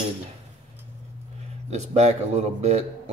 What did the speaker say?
This back a little bit.